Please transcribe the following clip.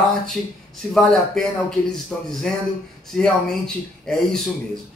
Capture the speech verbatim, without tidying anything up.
Bate, se vale a pena o que eles estão dizendo, se realmente é isso mesmo.